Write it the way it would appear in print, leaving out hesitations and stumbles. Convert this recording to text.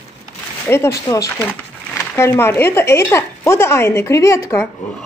Это что, aşkım? Кальмар. Это, o da aynı, креветка.